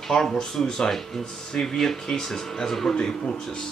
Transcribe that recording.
Harm or suicide in severe cases as a birthday approaches.